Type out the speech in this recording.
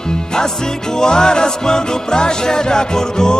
Às 5 horas, quando o Praxedes acordou.